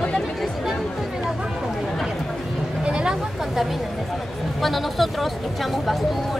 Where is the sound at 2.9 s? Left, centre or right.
Centre.